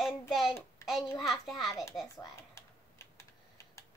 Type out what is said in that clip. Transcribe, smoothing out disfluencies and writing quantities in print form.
And you have to have it this way.